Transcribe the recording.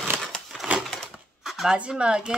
마지막에.